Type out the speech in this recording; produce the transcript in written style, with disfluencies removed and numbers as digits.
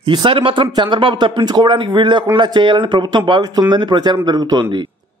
ఈసారి మాత్రం చంద్రబాబు తప్పించుకోవడానికి వీలు లేకుండా చేయాలని ప్రభుత్వం భావిస్తుందని ప్రచారం జరుగుతోంది.